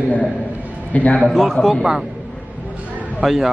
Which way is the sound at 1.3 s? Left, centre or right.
Centre.